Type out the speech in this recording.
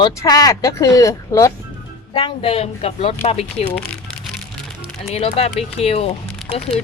รสชาติก็คือรส ดั้งเดิมกับรสบาร์บีคิว อันนี้รสบาร์บีคิวก็คือ